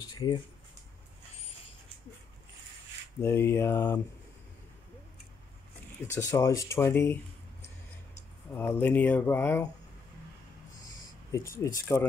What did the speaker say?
Here. It's a size 20 linear rail. It's got a